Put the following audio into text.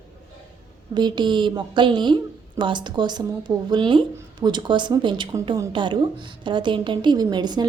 వీటి మొక్కల్ని వాస్తు కోసము, పువ్వుల్ని పూజ కోసము పెంచుకుంటూ ఉంటారు. తర్వాత ఏంటంటే ఇవి మెడిసినల్.